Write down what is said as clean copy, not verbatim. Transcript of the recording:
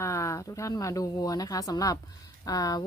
ทุกท่านมาดูวัวนะคะสำหรับ